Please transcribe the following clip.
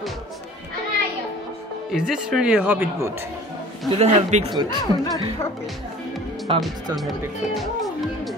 Is this really a hobbit boot? Do they have Bigfoot? No, not hobbit. Hobbits don't have Bigfoot.